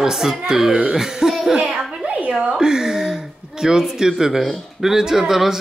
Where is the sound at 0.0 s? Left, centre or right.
Centre.